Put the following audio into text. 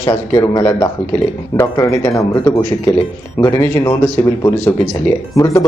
शासकीय रुग्णालयात दाखल केले. डॉक्टरांनी त्यांना मृत घोषित केले. घटनेची नोंद सिव्हिल पोलीस चौकीत झाली आहे. मृत.